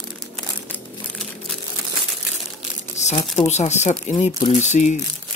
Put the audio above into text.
Satu saset ini berisi